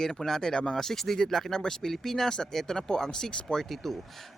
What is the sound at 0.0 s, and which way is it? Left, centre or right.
Speech, centre.